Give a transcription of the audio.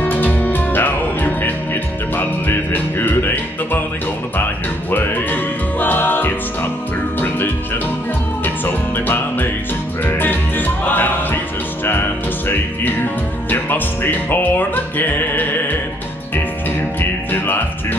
Now you can't get there by living good, ain't nobody gonna buy your way. It's not through religion, it's only by amazing grace. Now Jesus died to save you, you must be born again. If you give your life to